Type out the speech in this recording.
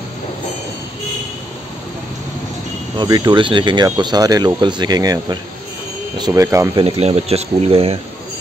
तो अभी टूरिस्ट दिखेंगे आपको, सारे लोकल्स दिखेंगे यहाँ पर। सुबह काम पे निकले हैं, बच्चे स्कूल गए हैं।